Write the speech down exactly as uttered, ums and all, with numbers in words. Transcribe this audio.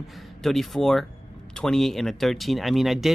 thirty-four, twenty-eight, and a thirteen. I mean, I did.